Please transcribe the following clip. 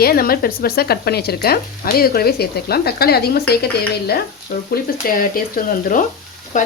இந்த மாதிரி பெருசு பெருசாக கட் பண்ணி வச்சுருக்கேன். அதையும் இது கூடவே சேர்த்துக்கலாம். தக்காளி அதிகமாக சேர்க்க தேவையில்லை, ஒரு புளிப்பு டேஸ்ட் வந்து வந்துடும்.